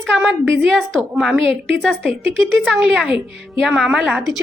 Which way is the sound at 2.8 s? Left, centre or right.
Centre.